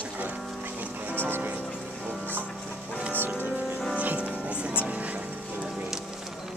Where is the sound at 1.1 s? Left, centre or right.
Right.